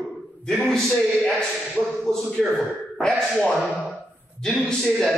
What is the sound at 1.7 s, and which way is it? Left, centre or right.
Speech, centre.